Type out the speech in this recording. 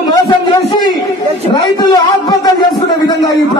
మోసం చేసి రైతులు ఆత్మహత్యలు చేసుకునే విధంగా ఈ.